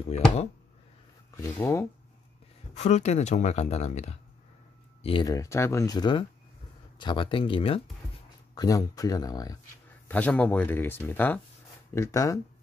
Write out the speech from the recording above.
고요. 그리고 풀을 때는 정말 간단합니다. 얘를 짧은 줄을 잡아 당기면 그냥 풀려 나와요. 다시 한번 보여드리겠습니다. 일단.